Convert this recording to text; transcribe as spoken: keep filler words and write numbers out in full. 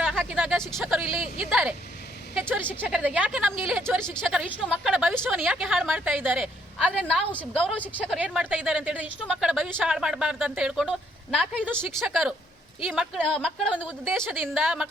ಹಾಕಿದಾಗ ಶಿಕ್ಷಕರು ಇಲ್ಲಿ ಇದ್ದಾರೆ, ಹೆಚ್ಚುವರಿ ಶಿಕ್ಷಕರಿದ್ದಾರೆ. ಯಾಕೆ ನಮ್ಗೆ ಇಲ್ಲಿ ಹೆಚ್ಚುವರಿ ಶಿಕ್ಷಕರು? ಇಷ್ಟು ಮಕ್ಕಳ ಭವಿಷ್ಯವನ್ನು ಯಾಕೆ ಹಾಳು ಮಾಡ್ತಾ ಇದ್ದಾರೆ? ಆದ್ರೆ ನಾವು ಶಿ- ಗೌರವ ಶಿಕ್ಷಕರು ಏನ್ ಮಾಡ್ತಾ ಇದ್ದಾರೆ ಅಂತ ಹೇಳಿದ್ರೆ, ಇಷ್ಟು ಮಕ್ಕಳ ಭವಿಷ್ಯ ಹಾಳು ಮಾಡಬಾರ್ದು ಅಂತ ಹೇಳ್ಕೊಂಡು ನಾಲ್ಕೈದು ಶಿಕ್ಷಕರು ಈ ಮಕ್ಕಳ ಮಕ್ಕಳ ಒಂದು ಉದ್ದೇಶದಿಂದ.